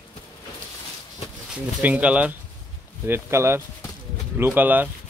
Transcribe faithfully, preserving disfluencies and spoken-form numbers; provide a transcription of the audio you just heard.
Pink colour, red colour, blue colour.